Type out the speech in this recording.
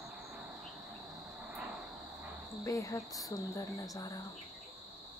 बेहद सुंदर नज़ारा।